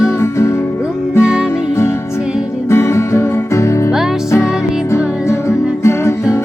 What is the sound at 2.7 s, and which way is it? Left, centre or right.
Music, left.